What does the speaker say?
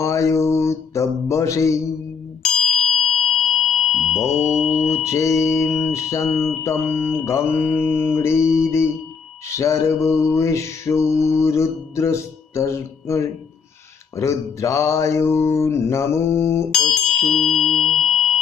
তব্বসে বৌচেন সন্তম গংরিদি সর্ববিশ্ব রুদ্রস্তস্মৈ রুদ্রায় নমোऽস্তু।